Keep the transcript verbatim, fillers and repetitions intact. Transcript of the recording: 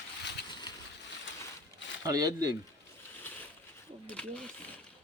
ছাড়িয়ে দিলাম। ভিডিও।